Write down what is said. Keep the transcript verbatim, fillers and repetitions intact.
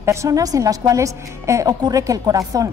Personas en las cuales eh, ocurre que el corazón.